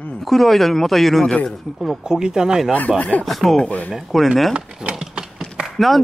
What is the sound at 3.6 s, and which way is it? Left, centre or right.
Speech, left.